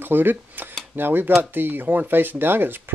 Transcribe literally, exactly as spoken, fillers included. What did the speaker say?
Included. Now we've got the horn facing down. It's